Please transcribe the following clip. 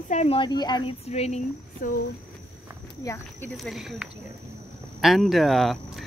Are muddy and it's raining, so yeah, it is very good here. And